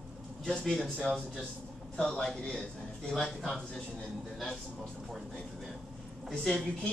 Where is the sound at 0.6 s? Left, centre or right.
Centre.